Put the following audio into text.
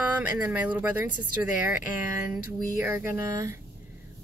And then my little brother and sister there, and we are gonna